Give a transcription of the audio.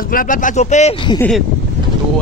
Pelan-pelan Pak Sope.